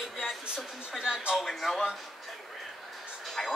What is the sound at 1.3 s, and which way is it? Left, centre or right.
Speech, centre.